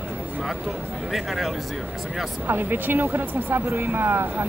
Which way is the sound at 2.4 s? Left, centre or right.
Right.